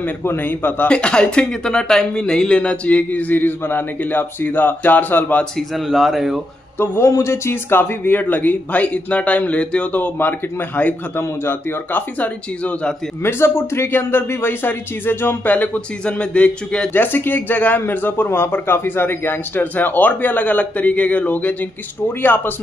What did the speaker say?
मेरे को नहीं पता। I think इतना टाइम भी नहीं लेना चाहिए कि सीरीज बनाने के लिए आप सीधा 4 साल बाद सीजन ला रहे हो। तो वो मुझे चीज काफी वियर्ड लगी। भाई इतना टाइम लेते हो तो मार्केट में हाइप खत्म हो जाती है और काफी सारी चीजें हो जाती है। मिर्जापुर 3 के अंदर भी वही सारी चीजें जो हम पहले कुछ सीजन में देख चुके हैं, जैसे कि एक जगह है मिर्जापुर, वहां पर काफी सारे गैंगस्टर्स हैं और भी अलग अलग तरीके के लोग हैं जिनकी स्टोरी आपस